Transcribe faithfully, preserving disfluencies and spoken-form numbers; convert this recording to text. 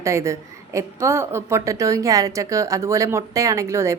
ഇത് എപ്പോൾ പൊട്ടറ്റോയും ക്യാരറ്റൊക്കെ, അതുപോലെ മുട്ടയാണെങ്കിലും അതെ.